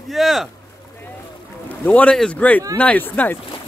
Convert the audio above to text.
Yeah. The water is great. Nice, nice.